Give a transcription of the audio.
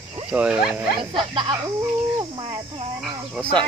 ជួយ សក់ដាក់អូម៉ែថ្លៃណាស់ សក់។